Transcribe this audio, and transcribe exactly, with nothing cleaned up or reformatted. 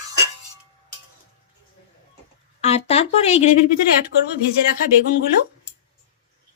আর তারপর এই গ্রেভির ভিতরে অ্যাড করব ভেজে রাখা বেগুনগুলো।